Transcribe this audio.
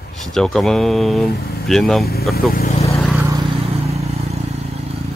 Xin chào, cảm ơn. Vietnam 깍둑.